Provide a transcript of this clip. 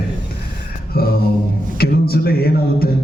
ಕೆಲವೊಂದ್ಸಲ ಏನಾಗುತ್ತೆ.